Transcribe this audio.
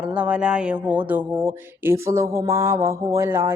വലാ യഹൂദുഹു ഹിഫ്ളുഹുമാ വഹുവൽ.